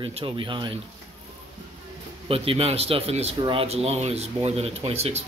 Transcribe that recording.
Going to tow behind. But the amount of stuff in this garage alone is more than a 26